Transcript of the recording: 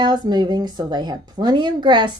Cows moving so they have plenty of grass.